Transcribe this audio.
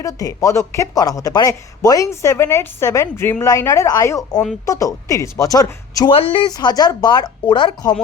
বিরুদ্ধে পদক্ষেপ করা হতে পারে। বোয়িং 787 ড্রিমলাইনারের আয়ু অন্তত 30 বছর, 44,000 বার ওড়ার ক্ষমতা।